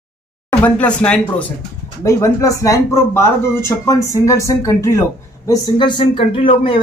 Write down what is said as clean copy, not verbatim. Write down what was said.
OnePlus 9 Pro से भाई, OnePlus 9 Pro 12/256 single SIM country lock। भाई, single SIM country lock में।